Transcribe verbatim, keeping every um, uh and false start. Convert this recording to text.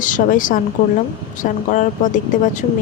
সবাই স্নান করলাম। স্নান করার পর দেখতে পাচ্ছ।